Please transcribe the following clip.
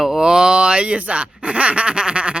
Oh, ayos ah.